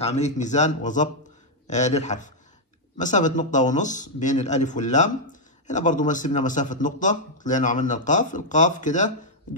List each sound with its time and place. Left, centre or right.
0.0 s speech: left